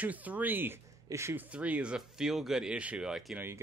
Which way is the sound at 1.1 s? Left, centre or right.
Right.